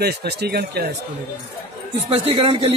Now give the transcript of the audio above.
स्पष्टीकरण क्या है इसको लेकर? स्पष्टीकरण के लिए।